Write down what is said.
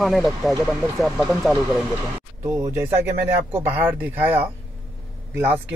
आने लगता है जब अंदर से आप बटन चालू करेंगे तो। तो जैसा कि मैंने आपको बाहर दिखाया ग्लास के।